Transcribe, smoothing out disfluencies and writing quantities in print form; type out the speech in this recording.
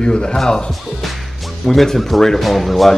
View of the house. We mentioned Parade of Homes, and a lot of